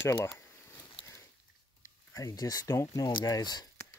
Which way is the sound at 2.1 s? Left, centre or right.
Left.